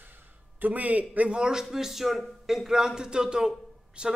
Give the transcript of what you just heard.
To me, the worst mission in Grand Theft Auto San.